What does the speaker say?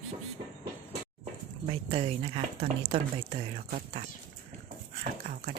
ใบเตยนะคะ ตอนนี้ต้นใบเตยเราก็ตัด หักเอาก็